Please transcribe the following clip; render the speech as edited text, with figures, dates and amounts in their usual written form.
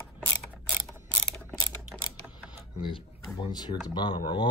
And these ones here at the bottom are long.